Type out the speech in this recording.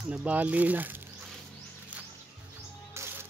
Nabali na.